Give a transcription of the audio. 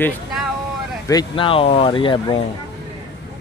Na hora. Feito na hora e é bom.